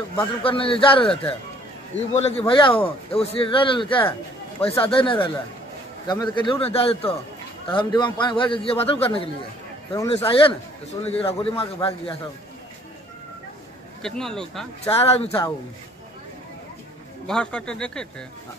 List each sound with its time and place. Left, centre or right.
0.1 s a man's voice: centre
14.0 s a man's voice: centre
14.9 s a man's voice: left
17.3 s a man's voice: centre